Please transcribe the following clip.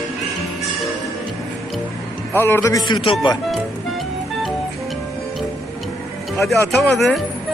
Al, orada bir sürü top var. Hadi, atamadın.